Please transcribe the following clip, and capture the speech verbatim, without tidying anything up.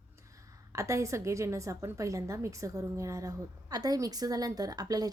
आता हे सगळे जिन्नस आपण पहिल्यांदा मिक्स करून घेणार आहोत. आता हे मिक्स झाल्यानंतर आपल्याला.